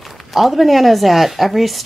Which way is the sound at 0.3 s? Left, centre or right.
Centre.